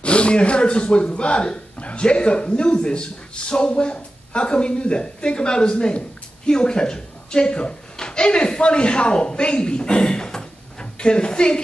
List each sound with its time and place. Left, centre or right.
0.0 s a man's voice: left